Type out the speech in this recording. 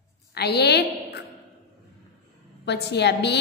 આ એક, પછી આ બે.